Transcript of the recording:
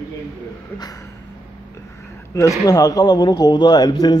Resmen Hakan'la bunu kovdu ha. Elbisenin.